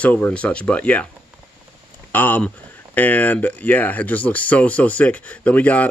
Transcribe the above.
Silver and such, but yeah. And yeah, it just looks so, so sick. Then we got